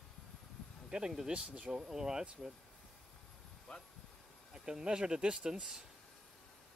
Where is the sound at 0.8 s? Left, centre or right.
Centre.